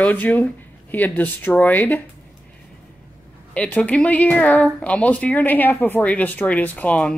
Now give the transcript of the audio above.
Showed you he had destroyed. It took him a year, almost a year and a half before he destroyed his Klong.